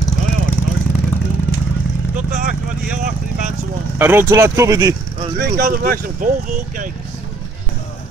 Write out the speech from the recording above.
Ja, tot daar achter, waar die heel achter die mensen wonen. En rond hoe laat komen die? Twee kanten weg, zo vol vol kijkers.